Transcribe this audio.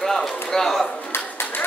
Браво, браво.